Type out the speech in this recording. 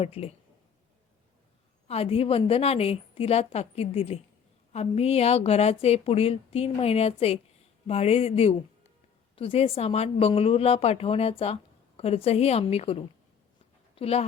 म्हटले. आधी वंदनाने तिला ताकीद दिली, आम्ही या घराचे पुढील 3 महिन्यांचे भाडे देऊ. तुझे सामान बंगळुरूला पाठवण्याचा खर्चही आम्ही करू. तुला.